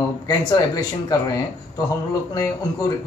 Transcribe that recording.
Cancer ablation कर रहे हैं, तो हम लोग ने उनको।